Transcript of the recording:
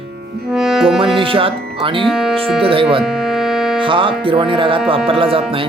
कोमल निषाद आणि शुद्ध धैवत हा किरवाणी रागात वापरला जात नाही.